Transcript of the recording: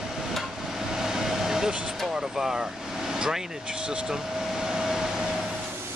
And this is part of our drainage system.